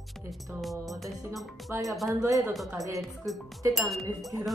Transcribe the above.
私の場合はバンドエイドとかで作ってたんですけど。